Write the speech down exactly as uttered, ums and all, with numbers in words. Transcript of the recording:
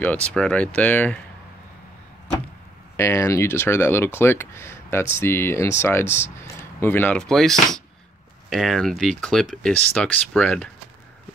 Go, it's spread right there. And you just heard that little click. That's the insides moving out of place, and the clip is stuck spread.